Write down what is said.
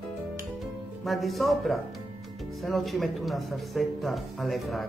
Ma di sopra, se no ci metto una salsetta alle fragole.